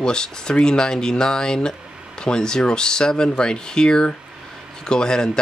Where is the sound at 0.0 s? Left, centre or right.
Centre.